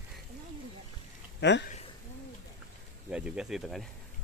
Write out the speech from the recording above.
Hah? Enggak juga sih hitungannya.